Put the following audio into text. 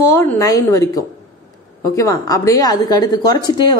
4 9 வரைக்கும். ஓகேவா? அப்படியே அதுக்கு அடுத்து குறைச்சிட்டே.